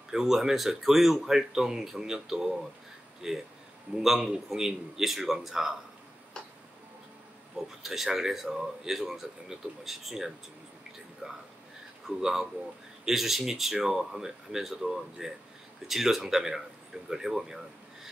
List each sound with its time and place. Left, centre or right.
0.1 s speech: centre
6.4 s tick-tock: centre
7.5 s speech: centre